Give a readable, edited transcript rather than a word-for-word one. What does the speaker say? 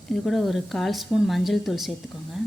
இது கூட ஒரு 1/4 ஸ்பூன் மஞ்சள் தூள் சேர்த்துக்கோங்க.